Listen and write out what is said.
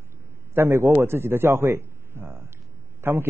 在美国，我自己的教会啊，他们给。